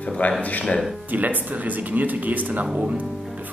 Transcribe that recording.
Verbreiten sich schnell. Die letzte resignierte Geste nach oben, bevor